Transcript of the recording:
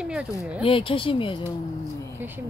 캐시미어 종류예요? 예, 캐시미어 종류예요. 캐시미어.